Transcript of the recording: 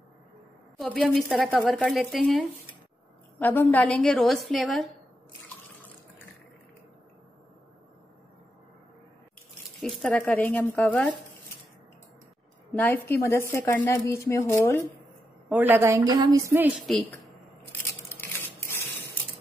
तो अभी हम इस तरह कवर कर लेते हैं। अब हम डालेंगे रोज फ्लेवर। इस तरह करेंगे हम कवर। नाइफ की मदद से करना है बीच में होल और लगाएंगे हम इसमें स्टिक।